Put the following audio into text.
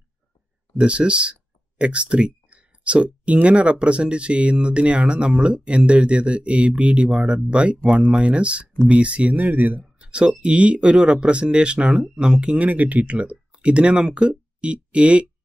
This is x3. So ഇങ്ങനെ represent ചെയ്യുന്നതിനെയാണ് നമ്മൾ എന്തെഴുതിയത്? AB divided by 1 minus BC എന്ന് എഴുതിയത്. സോ ഈ ഒരു റെപ്രസെൻറ്റേഷനാണ് നമുക്കിങ്ങനെ കിട്ടിയിട്ടുള്ളത്. ഇതിനെ നമുക്ക് ഈ എ